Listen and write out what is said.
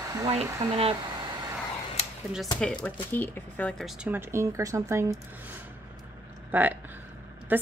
White coming up. You can just hit it with the heat if you feel like there's too much ink or something. But this